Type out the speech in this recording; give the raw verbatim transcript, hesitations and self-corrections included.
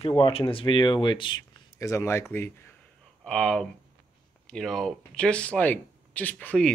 If you're watching this video, which is unlikely, um, you know, just like, just please.